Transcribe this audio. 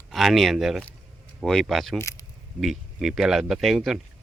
આની અંદર હોય પાછું બી. મેં પહેલાં બતાવ્યું હતું ને.